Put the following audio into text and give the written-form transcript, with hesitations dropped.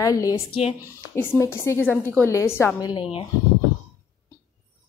Less के हैं, इसमें किसी किस्म की कोई लेस शामिल नहीं है।